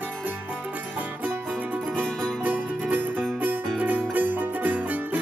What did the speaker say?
(no speech)